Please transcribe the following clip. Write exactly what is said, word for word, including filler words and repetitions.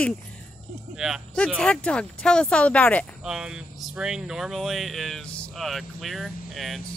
Yeah. so, The tech dog. Tell us all about it. Um, spring normally is uh, clear and